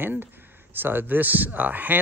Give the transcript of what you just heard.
So this